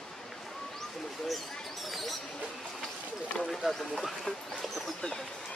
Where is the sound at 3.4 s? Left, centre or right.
Centre.